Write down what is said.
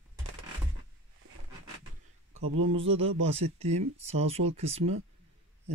Kablomuzda da bahsettiğim sağ sol kısmı.